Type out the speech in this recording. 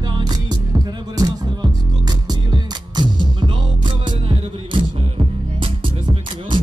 Které bude následovat v tuto chvíli mnou provedené. Dobrý večer, respektive.